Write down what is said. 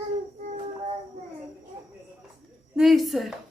Neyse.